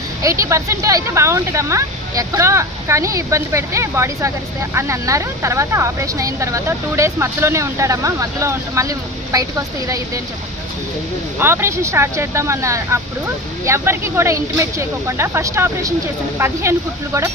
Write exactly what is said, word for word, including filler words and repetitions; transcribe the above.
Eighty percent అయితే బాగుంటుందమ్మా, ఎక్కడో కానీ ఇబ్బంది పెడితే బాడీ సహకరిస్తే అని అన్నారు. తర్వాత ఆపరేషన్ అయిన తర్వాత టూ డేస్ మత్తులోనే ఉంటాడమ్మా, మత్తులో ఉంట మళ్ళీ బయటకు వస్తే ఇది అయ్యిద్ది అని చెప్పారు. ఆపరేషన్ స్టార్ట్ చేద్దామన్న అప్పుడు ఎవరికి కూడా ఇంటిమేట్ చేయకోకుండా ఫస్ట్ ఆపరేషన్ చేసిన పదిహేను కుట్లు కూడా.